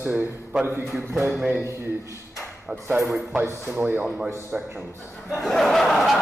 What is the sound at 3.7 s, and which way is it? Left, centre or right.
Speech, right.